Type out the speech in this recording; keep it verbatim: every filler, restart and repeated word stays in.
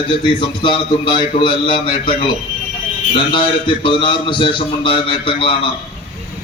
രാജ്യത്ത്, ഈ സംസ്ഥാനത്തുണ്ടായിട്ടുള്ള എല്ലാ നേട്ടങ്ങളും രണ്ടായിരത്തി പതിനാറിന് ശേഷമുണ്ടായ നേട്ടങ്ങളാണ്.